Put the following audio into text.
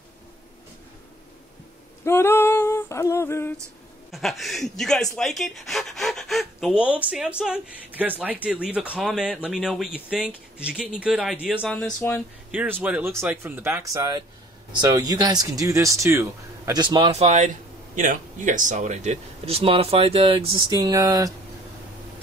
Ta-da! I love it. You guys like it? The wall of Samsung? If you guys liked it, leave a comment. Let me know what you think. Did you get any good ideas on this one? Here's what it looks like from the backside. So you guys can do this too. I just modified, you know, you guys saw what I did. I just modified the existing